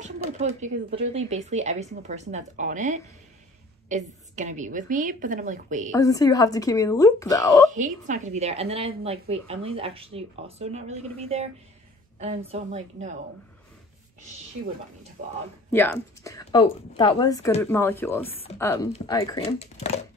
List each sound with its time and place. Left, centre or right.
0.0 s speech: right
5.9 s a woman's voice: centre
7.7 s speech: right
15.7 s a woman's voice: centre